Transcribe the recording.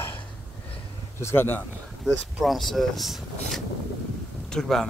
Just got done. This process took about an